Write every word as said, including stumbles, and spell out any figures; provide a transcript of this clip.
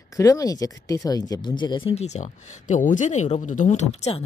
그러면 이제 그때서 이제 문제가 생기죠. 근데 어제는 여러분들 너무 덥지 않아요?